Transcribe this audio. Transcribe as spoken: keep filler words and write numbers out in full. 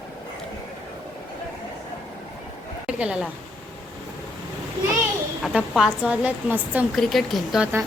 Cricket खेळायला आता पाच वाजल्यात, मस्त क्रिकेट खेळतो आता.